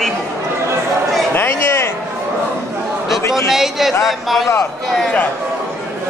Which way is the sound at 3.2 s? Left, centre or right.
Left.